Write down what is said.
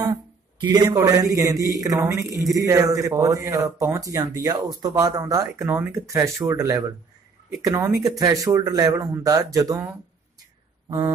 کیڑے مکوڑیاں دی گنتی economic injury level تے پہنچ جاندی آ، اس توں بعد آؤندا economic threshold level. Economic threshold level ہوندا جدوں